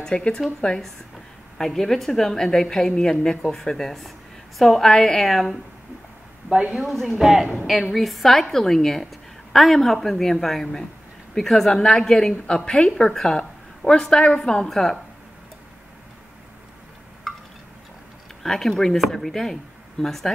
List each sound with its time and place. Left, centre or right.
0.0 s a woman's voice: centre
6.7 s a woman's voice: centre
17.3 s a sound: centre
18.4 s a woman's voice: centre